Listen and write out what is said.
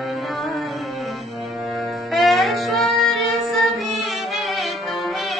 लाए हैं। ऐश्वर्य सभी है तुम्हें।